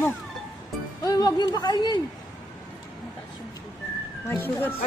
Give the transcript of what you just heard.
Uy, huwag niyong pakainin. May sugar.